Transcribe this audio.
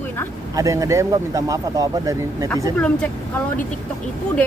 Ada yang nge-DM nggak minta maaf atau apa dari netizen? Aku belum cek kalau di TikTok itu.